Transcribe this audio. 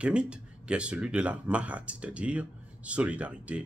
Kémite, qui est celui de la Mahat, c'est-à-dire solidarité